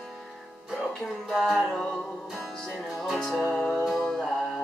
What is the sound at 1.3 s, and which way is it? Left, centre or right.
Music, centre.